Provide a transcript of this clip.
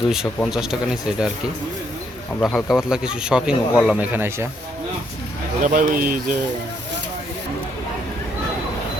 250 টাকা নিচ্ছে এটা আর কি। আমরা হালকা পাতলা কিছু শপিংও করলাম এখানে এসে। এটা ভাই ওই যে।